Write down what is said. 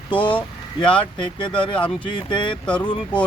तो या ठेकेदारी आमची इथे तरुण पोर.